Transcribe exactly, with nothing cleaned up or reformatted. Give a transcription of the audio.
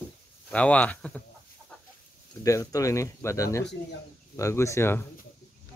Rawa. Gede betul ini badannya. Bagus ya.